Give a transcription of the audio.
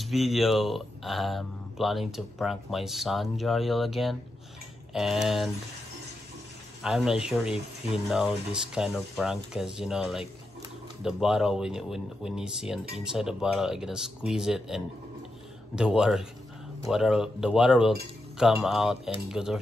Video, I'm planning to prank my son Jariel again, and I'm not sure if he know this kind of prank, because you know, like the bottle, when you see inside the bottle, I'm gonna squeeze it and the water will come out and go to